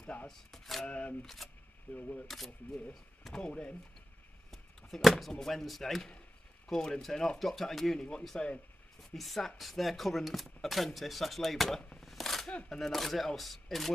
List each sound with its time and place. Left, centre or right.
0.0 s speech: left
0.5 s speech: centre
0.8 s speech: left
1.2 s speech: centre
2.0 s speech: left
2.2 s speech: centre
4.5 s speech: centre
8.3 s speech: centre
9.1 s speech: centre
12.0 s a sound: centre
12.6 s speech: centre